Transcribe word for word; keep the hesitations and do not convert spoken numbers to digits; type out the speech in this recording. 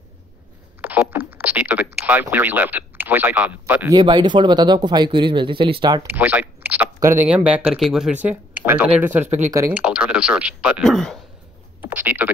Four. Speak to the five queries left. Voice icon. Button. ये by default बता दो आपको फाइव queries मिलती है। चलिए start Voice icon. Stop. कर देंगे हम, बैक करके एक बार फिर से अल्टरनेटिव सर्च पे क्लिक करेंगे। Alternative search. Button. Speak to the.